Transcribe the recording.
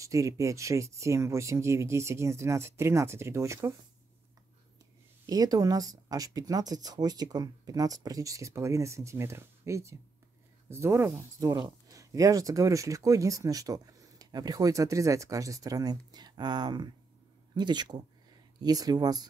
4, 5, 6, 7, 8, 9, 10, 11, 12, 13 рядочков. И это у нас аж 15 с хвостиком, 15 практически с половиной сантиметров. Видите? Здорово, здорово. Вяжется, говорю, что легко. Единственное, что приходится отрезать с каждой стороны ниточку. Если у вас